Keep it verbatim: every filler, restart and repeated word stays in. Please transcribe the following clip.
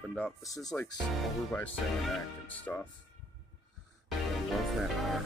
Opened up. This is like over by Saranac and stuff. I love that art.